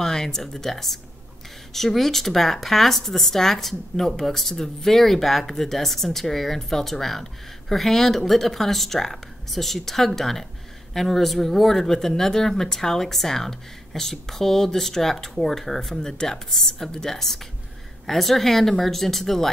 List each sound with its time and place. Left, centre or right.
0.0 s speech: centre